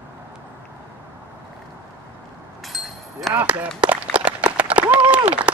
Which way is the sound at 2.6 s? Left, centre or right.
Centre.